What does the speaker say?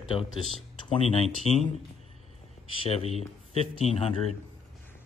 Out this 2019 Chevy 1500.